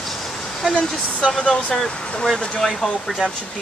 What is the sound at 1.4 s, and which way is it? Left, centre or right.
Speech, left.